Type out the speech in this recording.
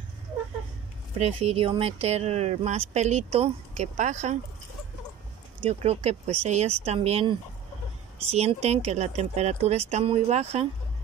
Prefirió meter más pelito que paja. Yo creo que pues ellas también sienten que la temperatura está muy baja.